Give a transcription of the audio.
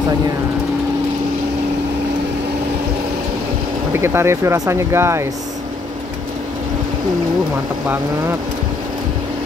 Rasanya. Nanti kita review rasanya guys. Mantap banget.